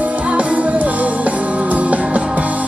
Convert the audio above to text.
Away.